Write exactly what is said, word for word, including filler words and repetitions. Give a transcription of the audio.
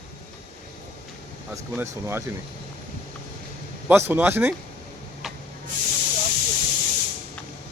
আজকে মনে হয় সোনু আসেনি। বা সোনু আসেনি।